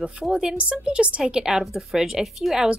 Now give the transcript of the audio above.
Before, then simply just take it out of the fridge a few hours.